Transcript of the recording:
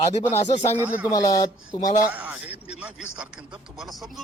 आधी पण असंच सांगितलं तुम्हाला. काय आहे ते ना 20 तारखेनंतर तुम्हाला समजून.